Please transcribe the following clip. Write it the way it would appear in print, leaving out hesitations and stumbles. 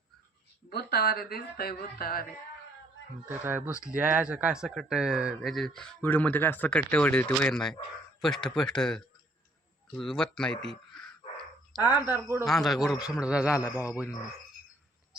भूतावारे दिसतंय, भूतावारे. ते काय बसली आहे असं काय सकट याच्या व्हिडिओमध्ये काय सकट तेवढे ते वय नाही, स्पष्ट स्पष्ट वत नाही ती. अंधार गुडूप. अंधार गोरब समजा झाला बाबा बहिणी.